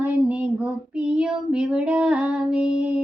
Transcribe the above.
મને ગોપીઓ બીવડાવે.